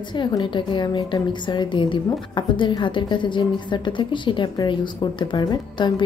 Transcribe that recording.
এখন এটাকে আমি একটা মিক্সারে দিয়ে দিব। আপনাদের হাতের কাছে যে মিক্সারটা থাকে সেটা আপনারা ইউজ করতে পারবেন। তো আমি